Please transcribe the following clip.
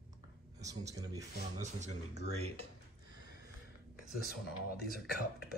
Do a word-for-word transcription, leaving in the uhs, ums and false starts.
This one's gonna be fun. This one's gonna be great. 'Cause this one, oh, these are cupped.